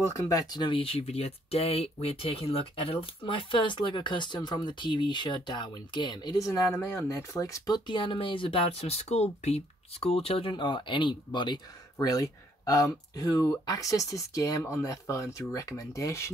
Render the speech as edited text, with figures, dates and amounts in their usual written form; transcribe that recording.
Welcome back to another YouTube video. Today we are taking a look at my first LEGO custom from the TV show Darwin's Game. It is an anime on Netflix, but the anime is about some school children, or anybody really, who access this game on their phone through recommendation.